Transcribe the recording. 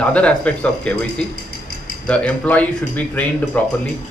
Other aspects of KYC, the employee should be trained properly.